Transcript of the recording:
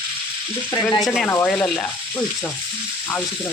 ഇത് സ്പ്രെഡ്. വെളിച്ചെണ്ണയാണ്, ഓയിലല്ല. ഒഴിച്ചോ ആവശ്യത്തിന്.